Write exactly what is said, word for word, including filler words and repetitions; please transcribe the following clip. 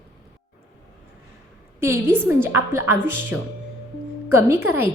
तेवीस म्हणजे आपलं आयुष्य कमी करायचं.